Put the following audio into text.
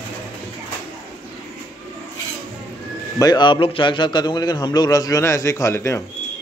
भाई आप लोग चाय के साथ खाते होंगे, लेकिन हम लोग रस जो है ना ऐसे ही खा लेते हैं।